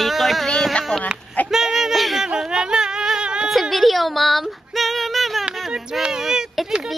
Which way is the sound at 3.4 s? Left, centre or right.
Centre.